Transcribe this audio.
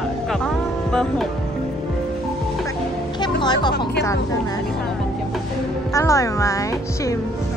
กับเบอร์6 เข้มน้อยกว่าของจันใช่ไหม อร่อยไหมชิม